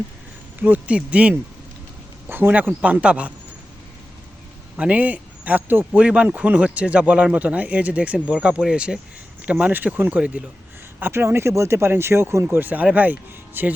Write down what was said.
প্রতিদিন খুন এখন পান্তা ভাত, মানে এত পরিমাণ খুন হচ্ছে যা বলার মতো নয়। এই যে দেখছেন বোরকা পরে এসে একটা মানুষকে খুন করে দিল। আপনারা অনেকে বলতে পারেন সেও খুন করছে। আরে ভাই, সে